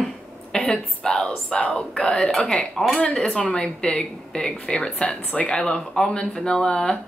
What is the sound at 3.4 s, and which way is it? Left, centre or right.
Speech, left.